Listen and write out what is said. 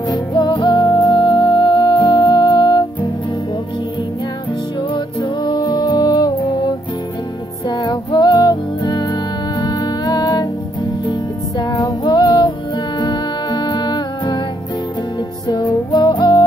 War, walking out your door, and it's our whole life, it's our whole life, and it's a war.